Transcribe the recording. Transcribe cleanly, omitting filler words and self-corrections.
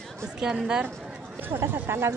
उसके अंदर छोटा सा तालाब।